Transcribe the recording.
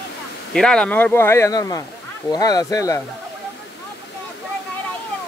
Tirala mejor vos a ella, Norma. Pujada, cela.